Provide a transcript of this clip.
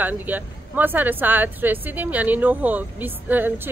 دیگه. ما سر ساعت رسیدیم، یعنی 9 و 20.